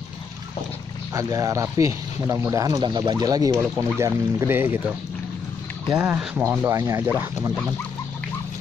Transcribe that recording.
Agak rapih, mudah-mudahan udah nggak banjir lagi walaupun hujan gede gitu. Ya, mohon doanya aja lah teman-teman.